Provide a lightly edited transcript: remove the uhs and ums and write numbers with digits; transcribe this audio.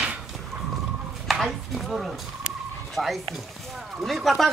পাইছি গরু, পাইছি। তুমি কথা।